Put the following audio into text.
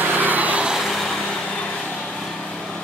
(no speech)